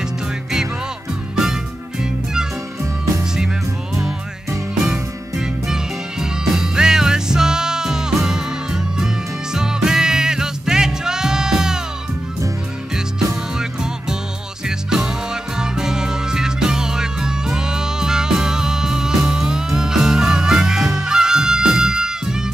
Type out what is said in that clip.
Estoy vivo, si me voy. Veo el sol sobre los techos. Y estoy con vos, y estoy con vos, y estoy con vos.